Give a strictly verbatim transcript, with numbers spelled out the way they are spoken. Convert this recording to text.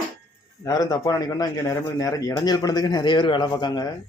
யாரும் தப்பாக நினைக்கணும்னா இங்கே நிறைய பேர் நிறைய இடைஞ்சல் பண்ணதுக்கு நிறைய பேர் வேலை பார்க்காங்க.